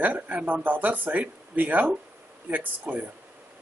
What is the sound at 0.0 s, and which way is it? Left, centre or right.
Speech, right.